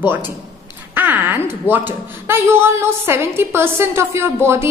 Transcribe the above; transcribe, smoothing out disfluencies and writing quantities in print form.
Body and water. Now you all know 70% of your body